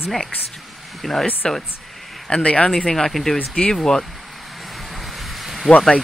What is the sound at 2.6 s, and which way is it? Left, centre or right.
Speech, centre.